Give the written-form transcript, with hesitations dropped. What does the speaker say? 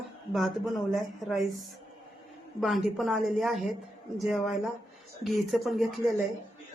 भात बनवलाय, राईस. भांडी पण आलेली आहेत जेवायला. घीचं पण घेतलेलं आहे.